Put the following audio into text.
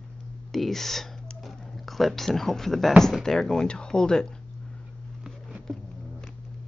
these clips and hope for the best that they're going to hold it.